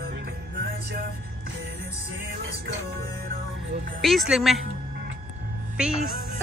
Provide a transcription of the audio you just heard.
Peace ལེགས་མེ། Peace.